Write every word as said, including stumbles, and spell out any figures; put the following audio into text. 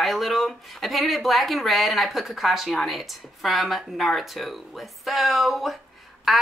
A little. I painted it black and red, and I put Kakashi on it from Naruto. So